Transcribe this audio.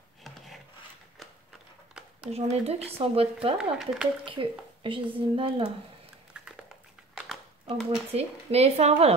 J'en ai deux qui s'emboîtent pas, alors peut-être que je les ai mal emboîtés. Mais enfin voilà.